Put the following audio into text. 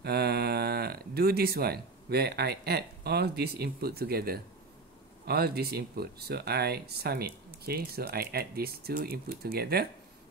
do this one where I add all this input together. All this input. So I sum it. Okay, so I add these two input together.